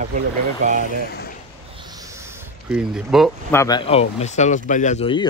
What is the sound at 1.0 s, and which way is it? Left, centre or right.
Speech, left.